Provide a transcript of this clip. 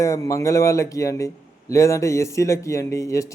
మంగళ వాళ్ళకి ఇవ్వండి, లేదంటే ఎస్సీలకి ఇవ్వండి, ఎస్టీ.